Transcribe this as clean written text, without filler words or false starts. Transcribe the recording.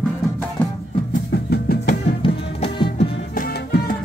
(no speech)